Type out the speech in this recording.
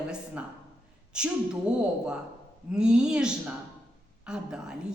Весна? Чудова, ніжна. А далі?